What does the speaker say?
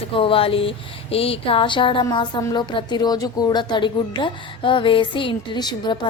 చేసుకోవాలి. ఈ ఆషాఢ మాసంలో ప్రతిరోజు కూడా తడిగుడ్డ వేసి ఇంటిని శుభ్రపరచుకోవాలి.